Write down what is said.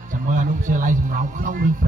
ចាំមើលអនុវិទ្យាល័យសំរោងក្នុងឬ។